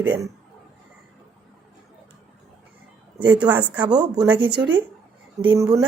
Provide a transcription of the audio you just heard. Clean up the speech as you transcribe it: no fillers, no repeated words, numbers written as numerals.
দিবেন। যেহেতু আজ খাবো ভুনা খিচুড়ি, ডিম ভুনা।